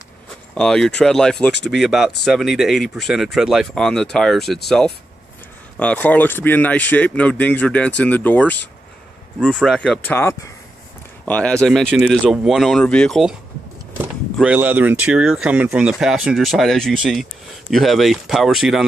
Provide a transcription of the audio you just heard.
Your tread life looks to be about 70 to 80% of tread life on the tires itself. Car looks to be in nice shape, no dings or dents in the doors. Roof rack up top. As I mentioned, it is a one-owner vehicle. Gray leather interior coming from the passenger side. As you can see, you have a power seat on